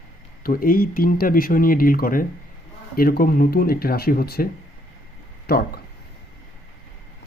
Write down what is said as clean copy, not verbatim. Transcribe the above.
তো এই তিনটা বিষয় নিয়ে ডিল করে এরকম নতুন একটি রাশি হচ্ছে টর্ক।